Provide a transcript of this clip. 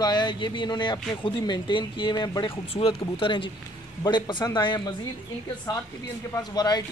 आया है, ये भी इन्होंने अपने खुद ही मेंटेन किए हुए हैं। बड़े खूबसूरत कबूतर हैं जी, बड़े पसंद आए हैं। मज़ीद इनके साथ की भी इनके पास वैरायटी।